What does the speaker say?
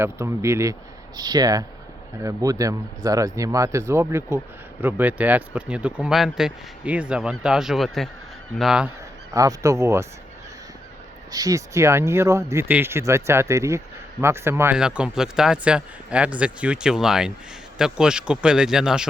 Автомобілі ще будемо зараз знімати з обліку, робити експортні документи і завантажувати на автовоз. 6 Kia Niro, 2020 рік, максимальна комплектація Executive Line. Також купили для нашого